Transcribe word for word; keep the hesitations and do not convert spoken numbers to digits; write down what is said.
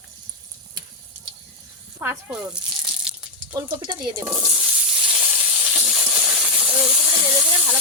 পাঁচ ফোড়ন। ওলকপিটা দিয়ে দেবো। ওলকপিটা নেড়ে চেড়ে ভালো।